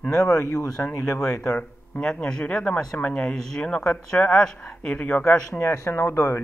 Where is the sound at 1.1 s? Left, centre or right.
Centre.